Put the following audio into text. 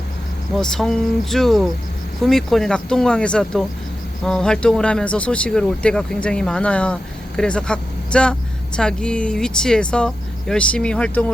뭐 성주, 구미권의 낙동강에서 또 활동을 하면서 소식을 올 때가 굉장히 많아요. 그래서 각자 자기 위치에서 열심히 활동을.